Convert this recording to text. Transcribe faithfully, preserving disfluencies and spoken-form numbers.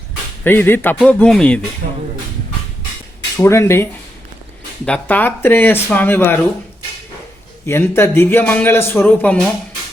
ఇది తపోభూమి. ఇది చూడండి, దత్తాత్రేయ స్వామి వారు ఎంత దివ్యమంగళ స్వరూపమో.